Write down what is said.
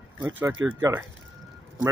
Looks like you've got a.